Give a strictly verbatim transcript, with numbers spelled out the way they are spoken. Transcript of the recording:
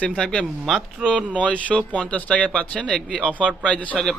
Same থাকবে, মাত্র নয়শো পঞ্চাশ টাকায় পাচ্ছেন একটি অফার প্রাইজের শাড়ি।